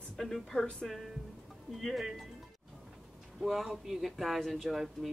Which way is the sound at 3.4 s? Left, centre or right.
Centre.